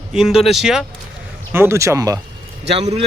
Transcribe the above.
Indonesia মধুচাম্বা। জামরুলের।